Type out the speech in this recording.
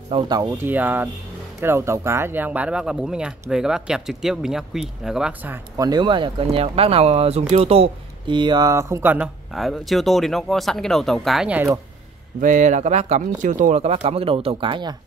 Đầu tẩu thì cái đầu tẩu cái thì đang bán cho bác là 40.000. Về các bác kẹp trực tiếp bình ắc quy là các bác xài. Còn nếu mà nhà bác nào dùng trên ô tô thì không cần đâu. Đấy, trên ô tô thì nó có sẵn cái đầu tẩu cái này rồi. Về là các bác cắm trên ô tô là các bác cắm cái đầu tẩu cái nha.